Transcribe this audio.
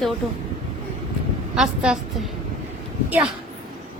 ওঠো, আস্তে আস্তে। ইয়া।